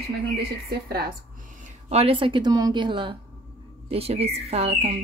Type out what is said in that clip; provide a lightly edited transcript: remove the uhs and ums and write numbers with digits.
Mas não deixa de ser frasco. Olha essa aqui do Mon Guerlain. Deixa eu ver se fala também.